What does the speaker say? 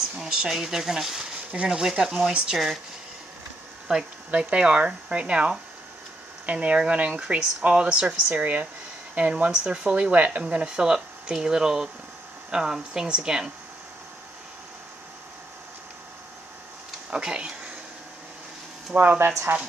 I'm going to show you they're gonna wick up moisture like they are right now, and they are going to increase all the surface area. And once they're fully wet, I'm going to fill up the little things again. Okay. While that's happening.